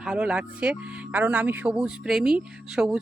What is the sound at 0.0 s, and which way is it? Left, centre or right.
Speech, centre.